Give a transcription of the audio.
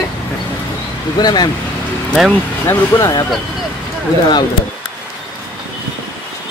रुको ना ma'am. Ma'am. Ma'am रुको ना यहाँ पर, उधर, हाँ उधर।